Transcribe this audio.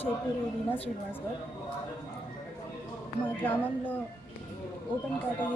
చేపూరి వీణా శ్రీనివాస్ గౌడ్. మా గ్రామంలో open category.